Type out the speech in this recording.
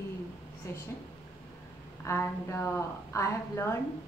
Session, and I have learned.